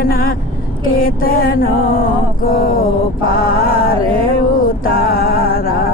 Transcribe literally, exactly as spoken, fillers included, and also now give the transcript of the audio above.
ना कितनों को पार उतारा।